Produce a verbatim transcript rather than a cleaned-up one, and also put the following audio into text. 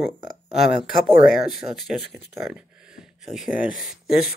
um, a couple rares, so let's just get started. So here's this.